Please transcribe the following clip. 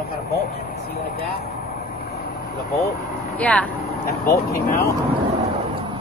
Had a bolt in it. See, like that? The bolt? Yeah. That bolt came out.